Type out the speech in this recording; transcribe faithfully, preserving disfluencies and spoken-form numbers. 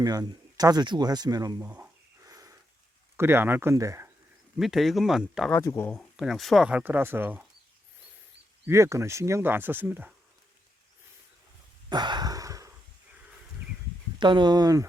자주 주고 했으면은 뭐 그래 안 할 건데 밑에 이것만 따가지고 그냥 수확할 거라서 위에 거는 신경도 안 썼습니다. 일단은.